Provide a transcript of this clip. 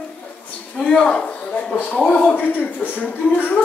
Ну я, да что вы хотите, шинки не.